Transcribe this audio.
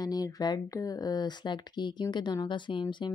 मैंने red select की क्योंकि दोनों का सेम सेम।